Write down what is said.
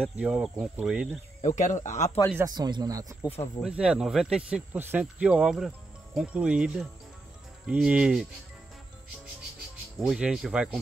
De obra concluída. Eu quero atualizações, Nonato, por favor. Pois é, 95% de obra concluída. E hoje a gente vai